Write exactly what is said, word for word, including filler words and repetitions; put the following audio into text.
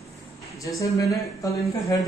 जैसे मैंने कल इनका हेड।